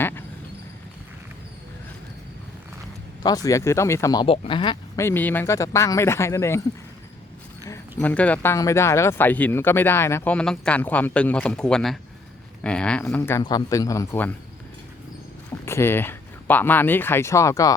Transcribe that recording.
ข้อเสียคือต้องมีสมอบกนะฮะ ไม่มีมันก็จะตั้งไม่ได้นั่นเอง มันก็จะตั้งไม่ได้แล้วก็ใส่หินก็ไม่ได้นะ เพราะมันต้องการความตึงพอสมควรนะ แหมมันต้องการความตึงพอสมควร โอเค ประมาณนี้ใครชอบก็